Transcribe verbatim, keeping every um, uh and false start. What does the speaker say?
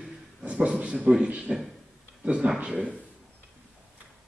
Na sposób symboliczny. To znaczy,